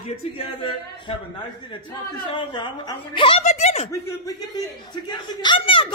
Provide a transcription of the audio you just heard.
Get together, have a nice dinner, talk this over. I want to have a dinner. We could be together. I'm not.